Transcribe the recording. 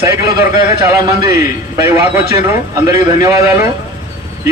Cycle దొరకక చాలా మంది బై వాక్ వచ్చిండ్రు. అందరికీ ధన్యవాదాలు.